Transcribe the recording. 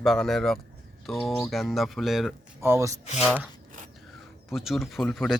বাগানের রক্ত গাঁদা ফুলের অবস্থা, প্রচুর ফুল ফুটে।